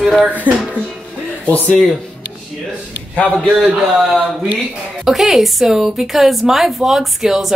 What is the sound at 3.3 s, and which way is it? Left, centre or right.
A man's voice, centre.